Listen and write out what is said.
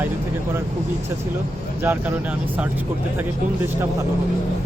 বাইরে থেকে করার খুবই ইচ্ছা ছিল, যার কারণে আমি সার্চ করতে থাকি কোন দেশটা ভালো হবে।